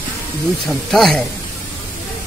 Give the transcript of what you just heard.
जो क्षमता है।